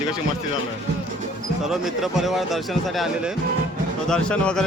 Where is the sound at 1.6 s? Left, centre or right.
Centre.